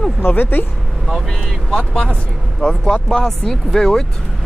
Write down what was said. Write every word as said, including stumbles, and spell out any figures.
noventa e? noventa e quatro barra cinco. noventa e quatro barra cinco, V oito.